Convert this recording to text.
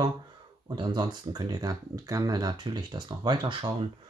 Und ansonsten könnt ihr gerne natürlich das noch weiterschauen.